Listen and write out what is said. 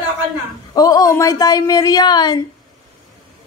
Wala ka na. Oo, may timer yan.